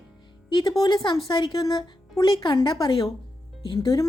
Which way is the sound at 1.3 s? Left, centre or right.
Left.